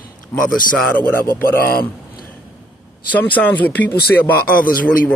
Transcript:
Mother's side or whatever. But sometimes what people say about others really